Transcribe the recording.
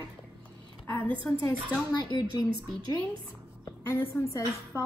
This one says, don't let your dreams be dreams. And this one says, follow.